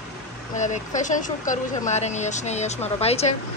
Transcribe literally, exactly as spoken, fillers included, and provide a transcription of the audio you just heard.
મતલબ એક fashion shoot કરવું છે મારે ને યશને. યશ મારો ભાઈ છે.